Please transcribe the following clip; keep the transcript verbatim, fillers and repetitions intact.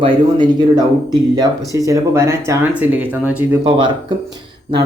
വരുമെന്ന് എനിക്കൊരു ഡൗട്ടില്ല. പക്ഷേ ചിലപ്പോൾ വരാൻ ചാൻസ് ഇല്ല ഗൈസ്. എന്ന് വെച്ചാൽ ഇതിപ്പോൾ വർക്ക്.